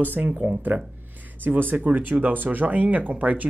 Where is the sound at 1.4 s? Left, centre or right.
Right.